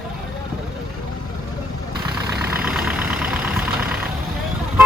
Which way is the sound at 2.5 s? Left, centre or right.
Centre.